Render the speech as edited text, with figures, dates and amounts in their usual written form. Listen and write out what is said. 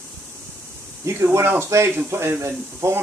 You could went on stage and perform.